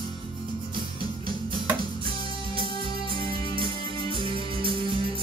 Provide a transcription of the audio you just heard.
(no speech)